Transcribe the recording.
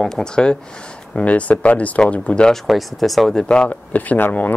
Rencontrer, mais c'est pas l'histoire du Bouddha, je croyais que c'était ça au départ, et finalement non.